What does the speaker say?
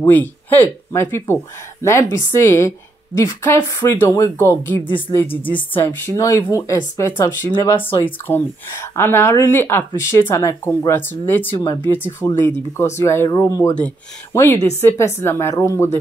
Way. Hey, my people, na be say the kind freedom wey God give this lady this time, she not even expect am, she never saw it coming. And I really appreciate and I congratulate you, my beautiful lady, because you are a role model. When you dey say person na my role model.